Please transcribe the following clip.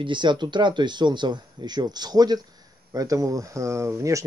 50 утра, то есть солнце еще всходит, поэтому внешне.